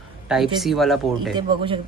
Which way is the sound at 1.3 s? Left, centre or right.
Centre.